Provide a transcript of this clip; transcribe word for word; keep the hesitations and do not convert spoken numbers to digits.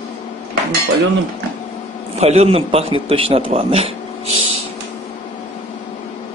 Ну, паленым, паленым пахнет точно от ванны.